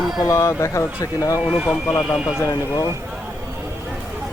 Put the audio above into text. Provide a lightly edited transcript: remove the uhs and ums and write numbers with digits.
কলা দেখা যাচ্ছে কিনা, অনুপম কলার দামটা জেনে নেব।